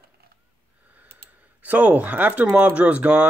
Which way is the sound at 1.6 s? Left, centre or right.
Right.